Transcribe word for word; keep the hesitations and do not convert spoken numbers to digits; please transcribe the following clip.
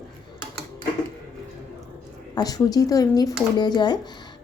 আর সুজি তো এমনি ফুলে যায়।